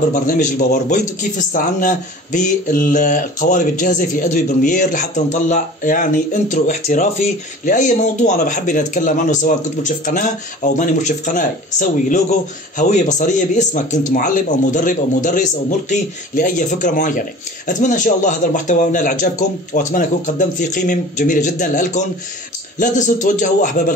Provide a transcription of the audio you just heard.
برنامج ال PowerPoint، وكيف استعنا بالقوالب الجاهزة في Adobe Premiere لحتى نطلع يعني intro احترافي لأي موضوع أنا بحب اني اتكلم عنه، سواء كنت مشرف قناة أو ماني مشرف قناة. سوي لوجو، هوية بصريه باسمك، كنت معلم أو مدرب أو مدرس أو ملقي لأي فكرة معينة. أتمنى ان شاء الله هذا المحتوى ينال إعجابكم، وأتمنى أكون قدمت فيه قيمة جميلة جدا لكم. لا تنسوا توجهوا أحباب.